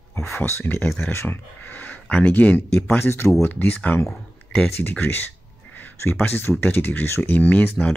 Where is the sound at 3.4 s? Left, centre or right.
Left.